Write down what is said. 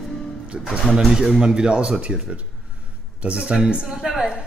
Dass man dann nicht irgendwann wieder aussortiert wird. Das ist dann. Bist du noch dabei?